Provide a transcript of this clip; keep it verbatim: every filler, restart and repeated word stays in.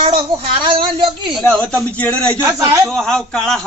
હારા જણા લ્યો કી. અલ્યા હવે તમે ચેડે રહી જાઓ તો હાવ કાળા.